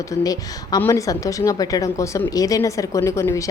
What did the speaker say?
అమ్మని సంతోషంగా పెట్టడం కోసం ఏదైనా సరే కొన్ని కొన్ని విషయాలు.